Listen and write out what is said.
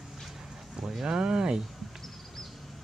អូយអើយ។